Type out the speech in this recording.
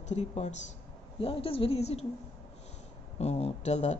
Three parts. Yeah, it is very easy to tell that.